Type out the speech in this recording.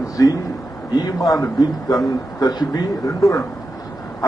ஈமான் பித் தஷ்பீ ரெண்டு வேணும்.